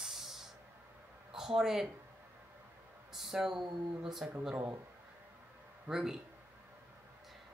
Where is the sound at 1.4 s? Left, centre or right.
Centre.